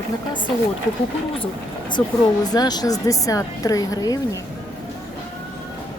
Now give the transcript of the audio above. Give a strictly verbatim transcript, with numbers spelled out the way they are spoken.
Виробника солодку кукурузу цукрову за шістдесят три гривні.